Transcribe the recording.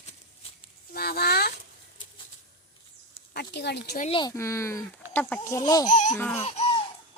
ബാബാ, പട്ടി കടിച്ചു അല്ലേ? പട്ടിയല്ലേ? ആ.